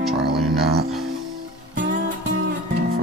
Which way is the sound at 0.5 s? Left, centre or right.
Right.